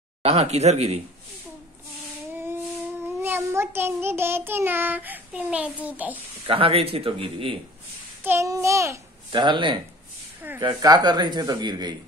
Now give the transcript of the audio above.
कहाँ किधर गिरी? नींबू टेंडी देते ना, फिर मैं दी गई। कहाँ गई थी तो गिरी? टेंडे। टहलने? हाँ। क्या कर रही थी तो गिर गई?